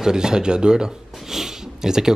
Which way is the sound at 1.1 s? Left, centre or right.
Centre.